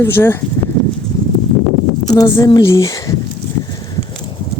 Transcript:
Вже на землі.